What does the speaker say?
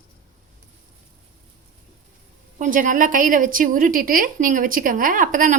கொஞ்சம் நல்லா கையில் வச்சு உருட்டிட்டு நீங்கள் வச்சுக்கோங்க. அப்போ தான்.